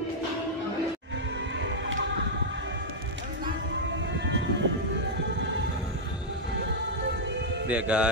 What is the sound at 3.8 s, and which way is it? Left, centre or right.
Music, right.